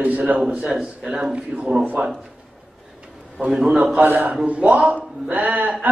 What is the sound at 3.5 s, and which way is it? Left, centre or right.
A man's voice, centre.